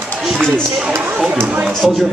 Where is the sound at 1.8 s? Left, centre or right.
Centre.